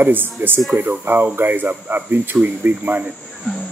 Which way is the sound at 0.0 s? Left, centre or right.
Right.